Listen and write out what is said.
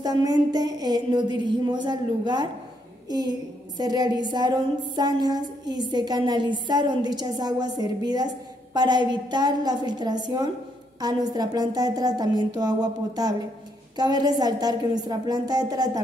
Justamente nos dirigimos al lugar y se realizaron zanjas y se canalizaron dichas aguas servidas para evitar la filtración a nuestra planta de tratamiento de agua potable. Cabe resaltar que nuestra planta de tratamiento